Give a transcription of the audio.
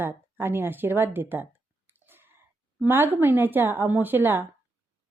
आणि आशीर्वाद देतात. माघ महिन्याच्या अमावस्येला.